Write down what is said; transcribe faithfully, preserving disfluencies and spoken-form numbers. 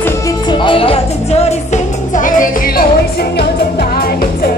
คิดถึงอยากจะเจอที่ซึ้งใจ โอ้ยฉันเหงาจะตายกับเธอ